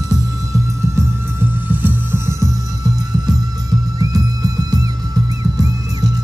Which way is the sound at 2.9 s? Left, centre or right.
Right.